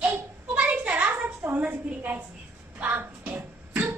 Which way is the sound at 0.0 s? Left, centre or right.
Right.